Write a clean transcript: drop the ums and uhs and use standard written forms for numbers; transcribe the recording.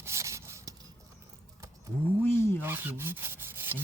อุ้ยเราถึง